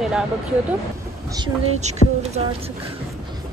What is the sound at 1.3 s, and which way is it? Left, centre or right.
Speech, centre.